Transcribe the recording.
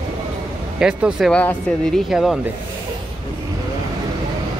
Esto se dirige ¿a dónde?